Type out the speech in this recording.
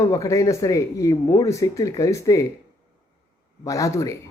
ఒకటైనా సరే ఈ మూడు శక్తులు కలిస్తే బలాదూరే.